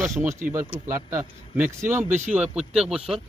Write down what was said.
সমষ্টি এবার খুব ফ্লাডটা ম্যাক্সিমাম বেশি হয় প্রত্যেক বছর।